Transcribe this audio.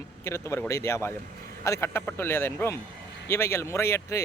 கிறிஸ்தவர்களுடைய தேவாலயம் அது கட்டப்பட்டுள்ளது என்றும் இவைகள் முறையற்று.